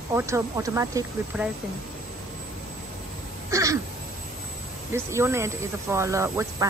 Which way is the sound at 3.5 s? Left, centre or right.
Centre.